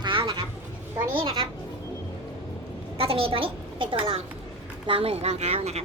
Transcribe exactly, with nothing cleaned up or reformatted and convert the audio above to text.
เท้านะครับ ตัวนี้นะครับ ก็จะมีตัวนี้เป็นตัวรอง รองมือรองเท้านะครับ